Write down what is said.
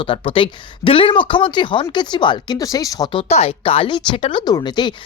প্রতীক। দিল্লির মুখ্যমন্ত্রী হন কেজরিওয়াল, কিন্তু সেই সততায় কালি ছেটালো দুর্নীতি।